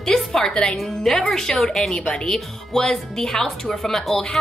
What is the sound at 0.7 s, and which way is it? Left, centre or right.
A woman's voice, centre.